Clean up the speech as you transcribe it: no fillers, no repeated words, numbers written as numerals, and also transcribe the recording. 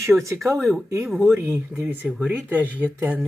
Що цікаво, і вгорі. Дивіться, вгорі теж є тени.